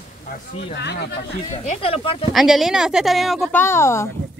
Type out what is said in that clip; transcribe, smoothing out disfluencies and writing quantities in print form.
Así, ajá, Paquita. Este lo parto. Angelina, ¿usted está bien ocupada?